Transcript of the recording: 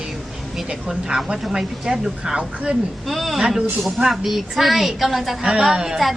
มีแต่คนถามว่าทำไมพี่แจ๊ดดูขาวขึ้นนะดูสุขภาพดีขึ้น ใช่กำลังจะทักว่าพี่แจ๊ด